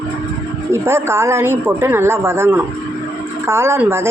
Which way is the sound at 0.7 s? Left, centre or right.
Centre.